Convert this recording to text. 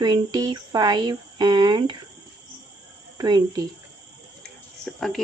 25 and 20. So again.